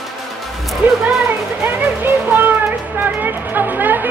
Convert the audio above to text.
You guys, Energy Bar started 11.